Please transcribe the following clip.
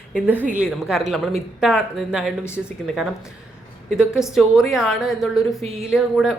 എന്ന് ഫീൽ ചെയ്യും. നമുക്കറിയില്ല, നമ്മൾ മിത്താണ് എന്നാണ് വിശ്വസിക്കുന്നത്. കാരണം ഇതൊക്കെ സ്റ്റോറിയാണ് എന്നുള്ളൊരു ഫീല് കൂടെ.